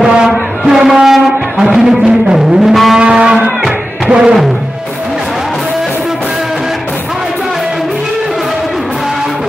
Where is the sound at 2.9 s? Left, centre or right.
Centre.